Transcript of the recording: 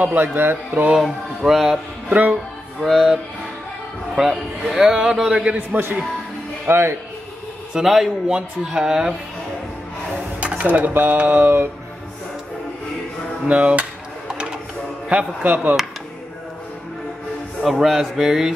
Up like that, throw them, grab, throw, grab, crap. Yeah, oh no, they're getting smushy. All right, so now you want to have, say like about, no, half a cup of raspberries.